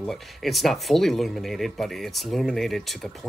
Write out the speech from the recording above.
It's not fully illuminated, but it's illuminated to the point.